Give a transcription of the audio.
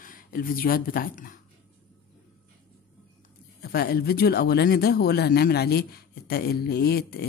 الفيديوهات بتاعتنا. فالفيديو الأولاني ده هو اللي هنعمل عليه.